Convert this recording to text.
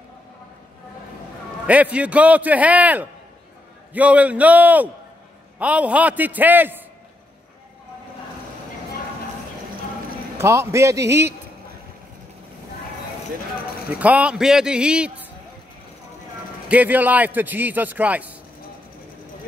If you go to hell, you will know how hot it is. Can't bear the heat. You can't bear the heat. Give your life to Jesus Christ.